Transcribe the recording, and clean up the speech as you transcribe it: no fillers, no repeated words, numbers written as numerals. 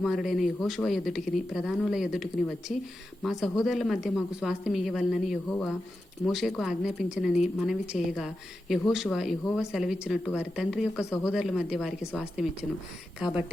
కుమారుడైన యెహోషువ ఎదుటికిని ప్రధానుల ఎదుటికిని వచ్చి, మా సహోదరుల మధ్య మాకు స్వాస్థ్యం ఇయ్యవలెనని యెహోవా మోషేకు ఆజ్ఞాపించెనని మనవి చేయగా, యెహోషువ యెహోవా సెలవిచ్చినట్టు వారి తండ్రి యొక్క సహోదరుల మధ్య వారికి స్వాస్థ్యం ఇచ్చెను. కాబట్టి.